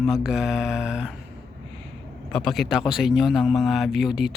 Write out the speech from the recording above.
Papakita ko sa inyo ng mga view dito.